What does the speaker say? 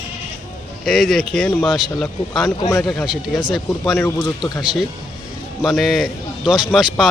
এই দেখেন মাশাআল্লাহ, খুব আনকমন একটা খাসি, ঠিক আছে, কুরবানির উপযুক্ত খাসি, মানে 10 মাস পার।